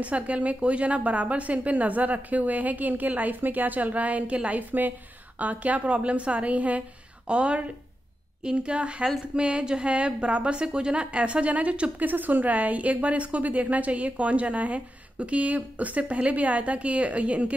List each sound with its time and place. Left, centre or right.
0.0 s a woman's voice: right
12.0 s a woman's voice: right